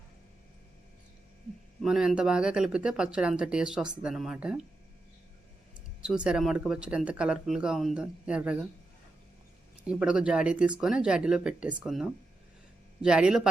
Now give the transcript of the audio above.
మనం ఎంత బాగా కలిపితే పచ్చడి అంత టేస్ట్ వస్తుంది అన్నమాట. చూసారా మడక పచ్చడి ఎంత కలర్ఫుల్గా ఉందో, ఎర్రగా. ఇప్పుడు ఒక జాడీ తీసుకొని జాడీలో పెట్టేసుకుందాం. జాడీలో.